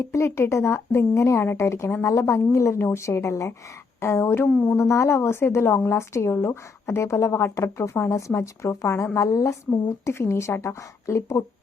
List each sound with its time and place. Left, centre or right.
0.0 s a woman's voice: left
2.0 s a woman's voice: left
4.0 s a woman's voice: left
4.4 s a sound: left
4.8 s a woman's voice: left
10.1 s a woman's voice: left